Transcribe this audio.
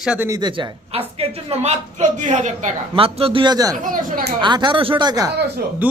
একসাথে নিতে চায়? আজকের জন্য মাত্র 2000 টাকা। মাত্র 2000? 1800 টাকা ভাই। 1800 টাকা। 1800।